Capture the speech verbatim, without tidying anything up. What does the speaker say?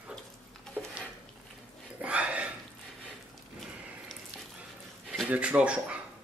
直接吃到爽。